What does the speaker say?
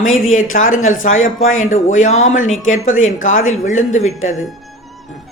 அமைதியை தாருங்கள் சாயப்பா என்று ஓயாமல் நீ கேட்பது என் காதில் விழுந்து விட்டது.